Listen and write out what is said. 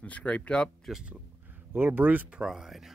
And scraped up, just a little bruised pride.